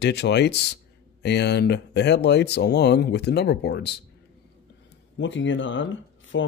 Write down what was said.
Ditch lights and the headlights along with the number boards. Looking in on full